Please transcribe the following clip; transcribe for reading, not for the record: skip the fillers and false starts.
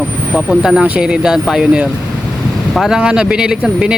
Papunta ng Sheridan Pioneer. Parang ano, binilik.